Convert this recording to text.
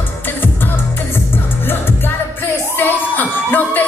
Then it's up, then it's stuck. Look, gotta play it safe, huh? No face.